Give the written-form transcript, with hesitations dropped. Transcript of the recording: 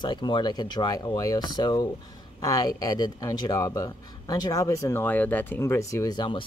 Like more like a dry oil, so I added andiroba. Andiroba is an oil that in Brazil is almost